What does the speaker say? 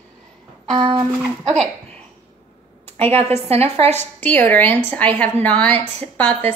Okay. I got the Cinnafresh deodorant. I have not bought this